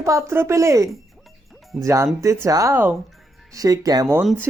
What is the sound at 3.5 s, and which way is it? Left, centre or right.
Speech, right.